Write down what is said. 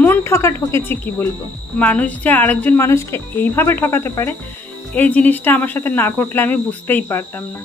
এমন ঠকা ঠকেছি কি বলবো, মানুষ যে আরেকজন মানুষকে এইভাবে ঠকাতে পারে এই জিনিসটা আমার সাথে না ঘটলে আমি বুঝতেই পারতাম না।